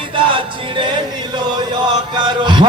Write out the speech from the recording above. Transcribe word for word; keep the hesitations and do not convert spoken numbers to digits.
ছিঁড়ে নিল অকারণ।